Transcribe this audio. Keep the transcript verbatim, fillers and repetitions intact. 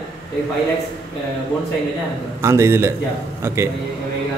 Five lakhs bond sign வச்சு அனுப்புகிறேன். அந்த இதில். யா. ஓகே.